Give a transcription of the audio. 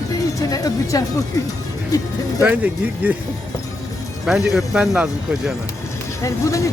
İçine öpeceğim bugün. Gittim. Bence öpmen lazım kocanı. Yani bunun.